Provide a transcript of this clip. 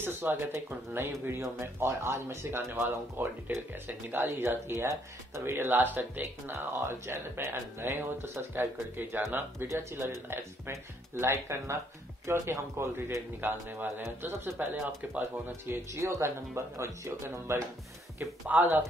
स्वागत है एक नई वीडियो में और आज मैं सिखाने वाला हूँ कॉल डिटेल कैसे निकाली जाती है। तो वीडियो लास्ट तक देखना और चैनल पे नए हो तो सब्सक्राइब करके जाना। वीडियो अच्छी लगे लाइक में लाइक करना, क्योंकि हम कॉल डिटेल निकालने वाले हैं। तो सबसे पहले आपके पास होना चाहिए जियो का नंबर, और जियो का नंबर के बाद आप।